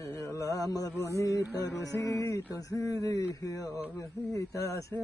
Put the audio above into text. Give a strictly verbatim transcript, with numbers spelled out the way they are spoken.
La más bonita Rosita, se dije, Rosita.